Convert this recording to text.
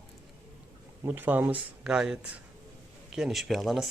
Mutfağımız gayet geniş bir alana.